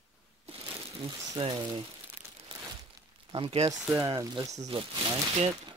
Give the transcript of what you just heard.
Let's see. I'm guessing this is a blanket.